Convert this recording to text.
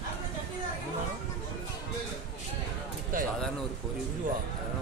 சாதாரண ஒரு பொறி உருண்டை. அதெல்லாம்.